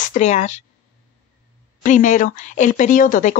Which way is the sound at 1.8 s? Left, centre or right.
Left.